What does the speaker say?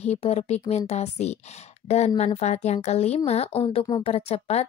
hiperpigmentasi. Dan manfaat yang kelima, untuk mempercepat